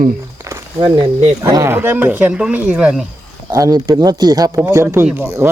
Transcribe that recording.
วันนั้นเลข อันนี้ผู้ใดมาเขียนตรงนี้อีกแล้วนี่ อันนี้เป็นวันที่ครับ ผมเขียนเพิ่ง